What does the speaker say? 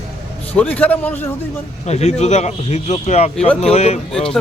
শরীর খারাপ মানুষের হতেই পারে। হৃদরোগে আক্রান্ত হয়ে।